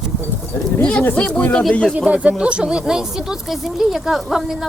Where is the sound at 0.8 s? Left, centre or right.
Centre.